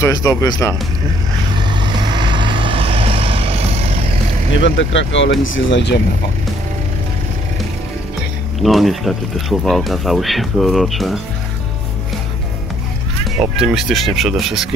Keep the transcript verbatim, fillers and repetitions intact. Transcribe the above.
To jest dobry znak. Nie będę krakał, ale nic nie znajdziemy. O. No niestety te słowa okazały się prorocze. Optymistycznie przede wszystkim.